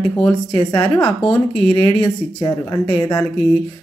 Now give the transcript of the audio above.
Holes చేశారు. ఆ కోన్కి radius ఇచ్చారు, అంటే దానికి.